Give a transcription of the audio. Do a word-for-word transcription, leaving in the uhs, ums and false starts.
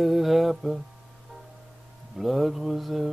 It happened. Blood was